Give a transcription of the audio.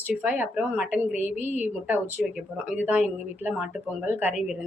65, அப்புறம் mutton gravy, முட்டை அவிச்சு வைக்க போகிறோம். இதுதான் எங்கள் வீட்டில் மாட்டுப்பொங்கல் கறி விருந்து.